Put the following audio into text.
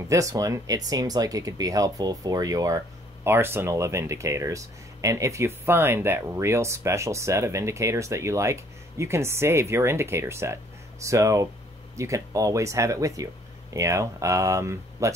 This one, it seems like it could be helpful for your arsenal of indicators. And if you find that real special set of indicators that you like, you can save your indicator set. So you can always have it with you. You know, let's